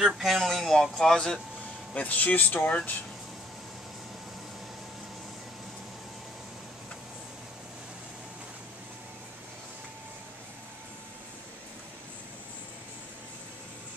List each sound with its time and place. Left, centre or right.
0.2 s speech: centre
2.0 s speech: left